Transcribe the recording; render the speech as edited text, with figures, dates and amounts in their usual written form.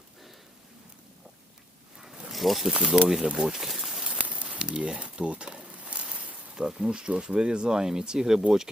Просто чудові грибочки є тут. Так, ну що ж, вирізаємо і ці грибочки.